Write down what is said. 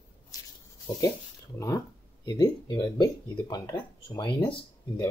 Okay, so நான் இது divide by இது பண்ணுறேன். ஸோ மைனஸ் இந்த.